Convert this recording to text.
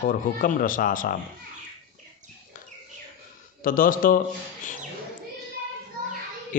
और हुक्म रसा साहब। तो दोस्तों,